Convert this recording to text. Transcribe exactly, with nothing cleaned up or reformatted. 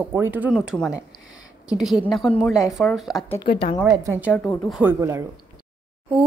চকৰিটোতো নুঠো মানে। কিন্তু সেইদিনাখন মোৰ লাইফৰ আটাইতকৈ ডাঙৰ এডভেঞ্চাৰ ট'ৰটো হৈ গ'ল আৰু।